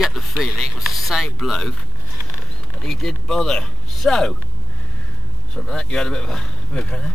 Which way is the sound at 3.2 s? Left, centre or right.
Centre.